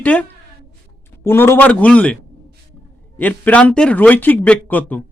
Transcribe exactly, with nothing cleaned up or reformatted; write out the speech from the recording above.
পনেরো বার ঘুরলে এর প্রান্তের রৈখিক বেগ কত?